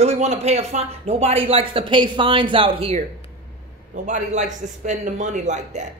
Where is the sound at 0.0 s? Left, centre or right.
Right.